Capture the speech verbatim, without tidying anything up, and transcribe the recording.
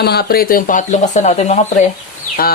Mga pre, ito yung pangatlong kasta natin mga pre.